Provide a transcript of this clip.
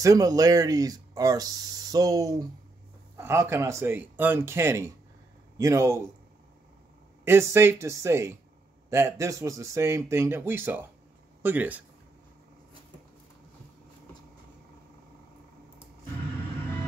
Similarities are so, how can I say, uncanny. You know, it's safe to say that this was the same thing that we saw. Look at this.